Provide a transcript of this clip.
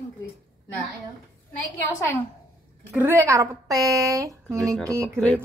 Nah, nek iki oseng. Gereh karo pete. Ngene iki gereh.